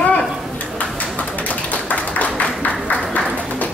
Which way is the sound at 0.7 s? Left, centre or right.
Left.